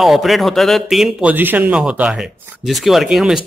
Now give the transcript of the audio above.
Operate होता है तो तीन पोजीशन में होता है, जिसकी वर्किंग हम।